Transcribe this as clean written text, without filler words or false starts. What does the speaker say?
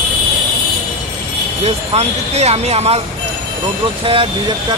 যে স্থানটিতে আমি আমার রৌদ্রছায়া ডিরেক্টর।